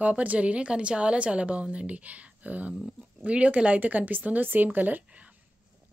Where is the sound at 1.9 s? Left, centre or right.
Right.